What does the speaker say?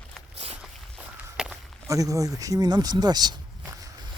아이고, 아이고, 힘이 넘친다, 씨.